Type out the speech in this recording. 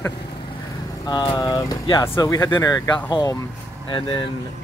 Yeah, so we had dinner, got home, and then